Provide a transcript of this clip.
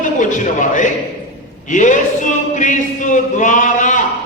వచ్చిన వారై యేసు క్రీస్తు ద్వారా.